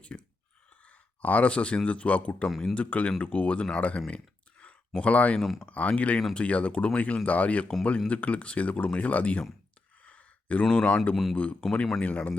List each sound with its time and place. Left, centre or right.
0.1 s whispering: left
0.9 s speech: left
5.4 s speech: centre
5.6 s speech: left
10.0 s a sound: left
11.1 s speech: centre
11.6 s speech: centre